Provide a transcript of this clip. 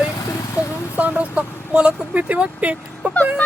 एक तर इतका सुनसान रस्ता, मला खूप भीती वाटते पप्पा.